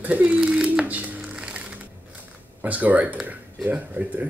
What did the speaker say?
Page. Let's go right there. Yeah, right there.